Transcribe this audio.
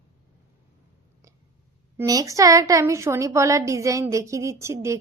Next আর একটা আমি শনি পলার design দেখিয়ে দিচ্ছি।